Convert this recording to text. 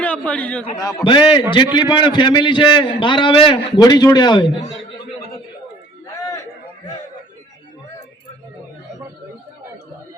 ભાઈ, જેટલી પણ ફેમિલી છે બહાર આવે, ઘોડી જોડે આવે.